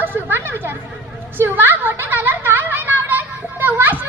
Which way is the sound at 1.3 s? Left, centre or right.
Right.